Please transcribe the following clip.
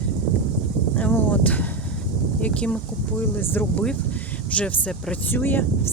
От, які ми купили, зробив, вже все працює.